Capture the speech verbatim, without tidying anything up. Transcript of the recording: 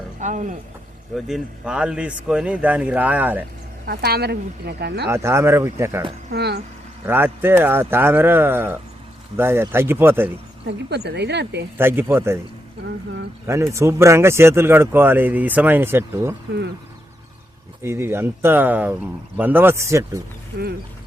అవును. ఇగో దీన్ని పాలు తీసుకొని దానికి రాయాలి. ఆ తామరకు పుట్టిన కన్నా. ఆ తామర పుట్టిన కాడ ఆ, రాస్తే ఆ తామర దా- తగ్గిపోతుంది. తగ్గిపోతుందా ఇది రాతే? తగ్గిపోతుంది. ఆహా. కానీ శుభ్రంగా చేతులు కడుక్కోవాలి. ఇది ఇసమైన చెట్టు. ఉమ్, ఇది అంత బందోబస్తు చెట్టు. ఉమ్.